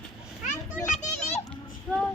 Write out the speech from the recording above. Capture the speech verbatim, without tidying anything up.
तुला दिली.